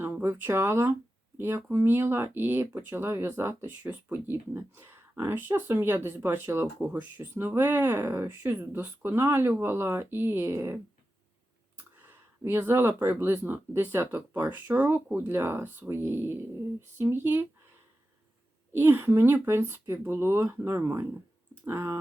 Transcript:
Вивчала, як вміла, і почала в'язати щось подібне. З часом я десь бачила в когось щось нове, щось вдосконалювала і в'язала приблизно десяток пар щороку для своєї сім'ї. І мені, в принципі, було нормально.